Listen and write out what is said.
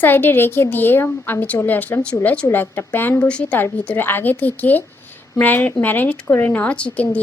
সাইডে রেখে দিয়ে আমি চলে আসলাম চুলায়। চুলায় একটা প্যান বসিয়ে তার ভিতরে আগে থেকে ম্যারিনেট করে নেওয়া চিকেন দিয়ে।